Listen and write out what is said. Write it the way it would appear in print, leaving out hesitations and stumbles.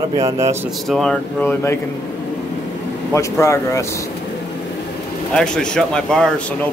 Audubon nests that still aren't really making much progress. I actually shut my bars so no